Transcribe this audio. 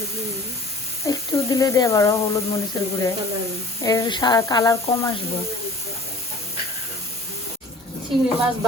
একটু দিলে দেয়া পারো হলুদ মরিচের গুঁড়ে, এর কালার কম আসবো। চিংড়ি মাছ।